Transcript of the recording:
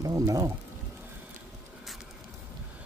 Don't know.